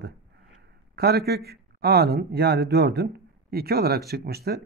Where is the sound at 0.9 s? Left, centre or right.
Right.